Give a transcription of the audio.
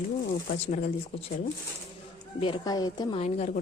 పచ్చిమిరకాయలు తీసుకొచ్చారు. బీరకాయ అయితే మా ఆయన గారు కూడా.